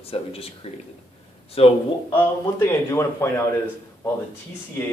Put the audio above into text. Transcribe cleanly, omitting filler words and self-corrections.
That we just created. So one thing I do want to point out is while the TCA